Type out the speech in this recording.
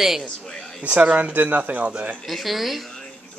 You sat around and did nothing all day. Mm-hmm.